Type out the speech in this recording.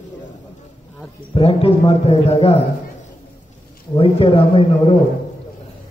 Practice ಮಾಡ್ತಾ ಇದ್ದಾಗ YK ರಾಮಯ್ಯನವರು.